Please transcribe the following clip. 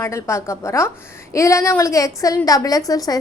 Model பார்க்க போகிறோம். இதில் வந்து உங்களுக்கு XL, XXL size.